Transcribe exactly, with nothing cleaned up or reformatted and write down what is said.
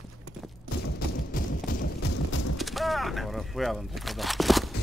O răfuială între că da.